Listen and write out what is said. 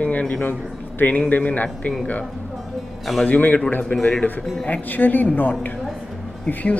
And training them in acting, I'm assuming it would have been very difficult. Actually not. If you